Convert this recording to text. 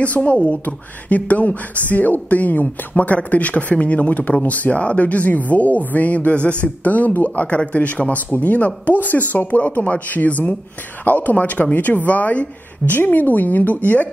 Um ao outro. Então, se eu tenho uma característica feminina muito pronunciada, eu desenvolvendo, exercitando a característica masculina, por si só, por automatismo, automaticamente vai diminuindo e